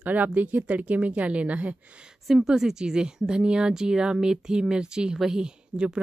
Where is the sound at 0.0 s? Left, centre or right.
Right.